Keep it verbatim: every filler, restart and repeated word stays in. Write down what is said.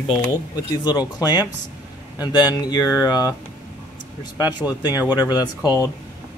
Bowl with these little clamps, and then your, uh, your spatula thing or whatever that's called.